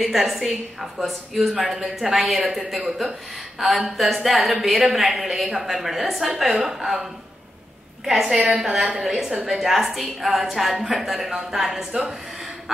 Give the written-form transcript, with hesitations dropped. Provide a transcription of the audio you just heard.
ತರಿಸಿ of course use ಮಾಡಿದ್ಮೇಲೆ ಚೆನ್ನಾಗೇ ಇರುತ್ತೆ ಅಂತ ಗೊತ್ತು, ತರಿಸ್ದೆ. ಆದರೆ ಬೇರೆ ಬ್ರ್ಯಾಂಡ್ಗಳಿಗೆ ಕಂಪೇರ್ ಮಾಡಿದ್ರೆ ಸ್ವಲ್ಪ ಇವರು ಕ್ಯಾಸ್ಟ್ ಐರನ್ ಪದಾರ್ಥಗಳಿಗೆ ಸ್ವಲ್ಪ ಜಾಸ್ತಿ ಚಾರ್ಜ್ ಮಾಡ್ತಾರೇನೋ ಅಂತ ಅನ್ನಿಸ್ತು.